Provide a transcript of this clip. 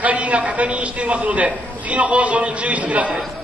係員が確認していますので、次の放送に注意してください。